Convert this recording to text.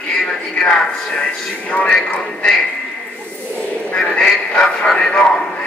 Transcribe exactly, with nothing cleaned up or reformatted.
Piena di grazia, il Signore è con te. Benedetta fra le donne.